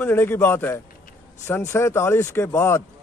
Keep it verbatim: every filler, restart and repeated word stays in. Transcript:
समझने की बात है, सन सैतालीस के बाद।